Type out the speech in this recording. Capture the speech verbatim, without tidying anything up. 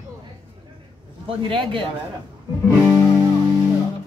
Un po' di reggae.